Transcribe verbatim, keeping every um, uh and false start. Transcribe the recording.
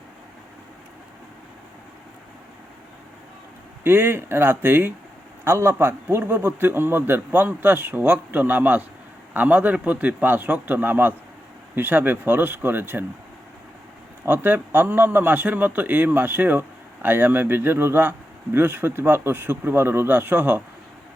এই রাতেই আল্লাহ পাক পূর্ববর্তী উম্মতদের পঞ্চাশ ওয়াক্ত নামাজ আমাদের প্রতি পাঁচ ওয়াক্ত নামাজ হিসাবে ফরজ করেছেন। অতএব অন্যান্য মাসের মতো এই মাসেও আয়ামে বীজের রোজা, বৃহস্পতিবার ও শুক্রবার রোজা সহ।